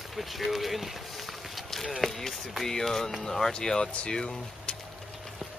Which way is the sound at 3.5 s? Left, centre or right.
Centre.